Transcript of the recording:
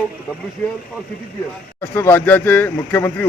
WCL और CTPL. Maharashtra राज्याचे मुख्यमंत्री.